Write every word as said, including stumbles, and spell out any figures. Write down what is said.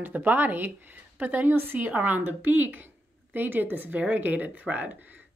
The body, but then you'll see around the beak, they did this variegated thread.